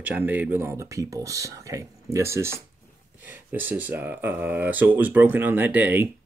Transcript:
Which I made with all the peoples. Okay, this is so it was broken on that day.